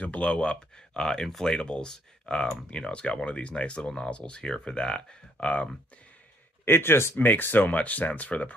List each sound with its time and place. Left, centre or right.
0.0 s speech: left
6.6 s speech: left
7.2 s speech: left